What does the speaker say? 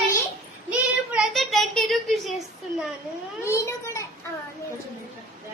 నేను ఇప్పుడైతే 20 రూపీస్ చేస్తున్నాను. నేను కూడా.